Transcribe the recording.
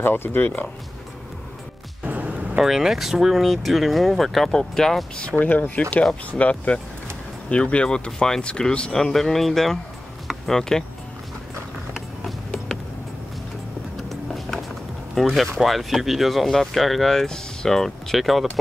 How to do it now. Okay, next we'll need to remove a couple caps. We have a few caps that you'll be able to find screws underneath them. Okay. We have quite a few videos on that car, guys, so check out the